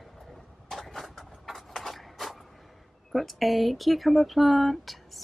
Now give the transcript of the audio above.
Got a cucumber plant,